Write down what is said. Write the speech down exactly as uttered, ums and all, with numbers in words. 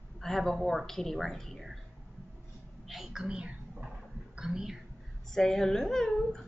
I have a horror kitty right here. Hey, come here. Come here. Say hello.